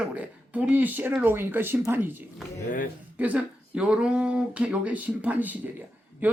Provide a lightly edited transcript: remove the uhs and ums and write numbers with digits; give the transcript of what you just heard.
그래. 불이 쇠를 녹이니까 심판이지. 네. 그래서 요렇게 요게 심판 시절이야.